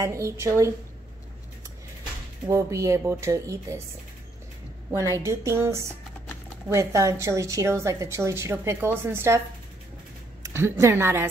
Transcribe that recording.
Eat chili will be able to eat this. When I do things with chili Cheetos, like the chili Cheeto pickles and stuff, they're not as